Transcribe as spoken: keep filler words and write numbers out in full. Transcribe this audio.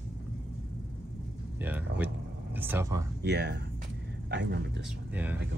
Yeah, wait, it's tough, huh? Yeah, I remember this one. Yeah. Like a